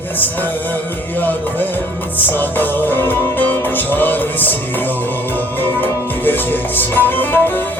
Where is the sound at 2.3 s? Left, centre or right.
Left.